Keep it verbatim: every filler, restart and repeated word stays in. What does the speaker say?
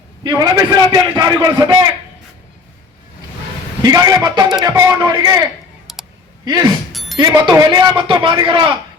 ಈ ಒಳ ಮೀಸಲಾತಿಯನ್ನು ಜಾರಿಗೊಳಿಸದೆ ಈಗಾಗಲೇ ಮತ್ತೊಂದು ನೆಪವನ್ನು ಅವರಿಗೆ ಈ ಈ ಮತ್ತು ಹೊಲೆಯ ಮತ್ತು ಮಾದಿಗರ.